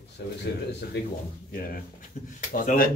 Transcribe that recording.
So it's a big one. Yeah. But So.